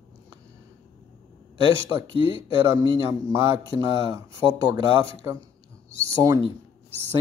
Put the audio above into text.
Esta aqui era a minha máquina fotográfica Sony.